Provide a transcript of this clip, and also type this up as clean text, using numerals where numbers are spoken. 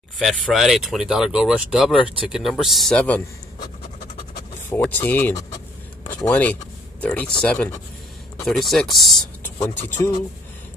Fat Friday, $20 Gold Rush Doubler, ticket number 7. 14, 20, 37, 36, 22,